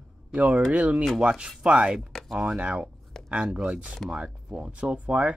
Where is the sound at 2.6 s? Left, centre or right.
Right.